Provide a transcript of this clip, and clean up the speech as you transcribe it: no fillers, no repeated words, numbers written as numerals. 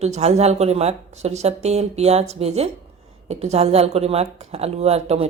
একটু ঝাল ঝাল করে মাখ, সরিষার তেল পেঁয়াজ ভেজে একটু ঝাল ঝাল করে মাখ আলু আর টমেটো।